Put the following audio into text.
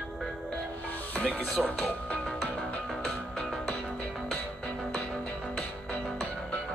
Make a circle.